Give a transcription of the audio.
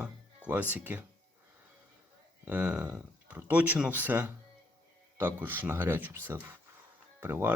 Класики. Проточено все. Також на гарячу все приварено.